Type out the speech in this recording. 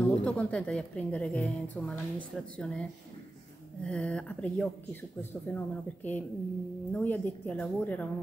Molto contenta di apprendere che, insomma, l'amministrazione apre gli occhi su questo fenomeno, perché noi addetti ai lavori eravamo